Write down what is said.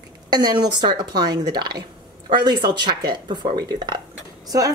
And then we'll start applying the dye, or at least I'll check it before we do that. So